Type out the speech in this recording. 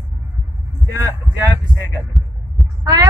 ज्या विषय का। आया।